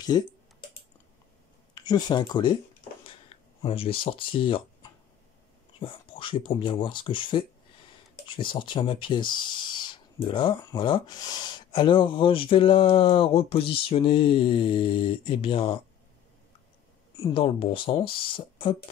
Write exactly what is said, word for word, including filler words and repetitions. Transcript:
Pied. Je fais un collet. Voilà, je vais sortir, je vais approcher pour bien voir ce que je fais. Je vais sortir ma pièce de là, voilà. Alors, je vais la repositionner, eh bien, dans le bon sens. Hop.